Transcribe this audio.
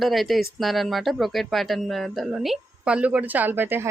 అయితే ఇస్తున్నారనమాట. Brocade pattern లోని పళ్ళు కూడా చాలా అయితే.